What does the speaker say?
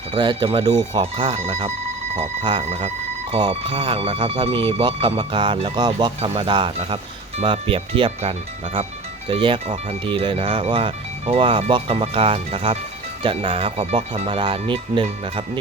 และจะมาดูขอบข้างนะครับ ขอบข้างนะครับ ขอบข้างนะครับ ถ้ามีบล็อกกรรมการแล้วก็บล็อกธรรมดานะครับ มาเปรียบเทียบกันนะครับ จะแยกออกทันทีเลยนะว่าเพราะว่าบล็อกกรรมการนะครับ จะหนากว่าบล็อกธรรมดานิดนึงนะครับ